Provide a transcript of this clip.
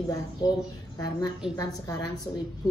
Mbah Kung, karena Intan sekarang sibuk.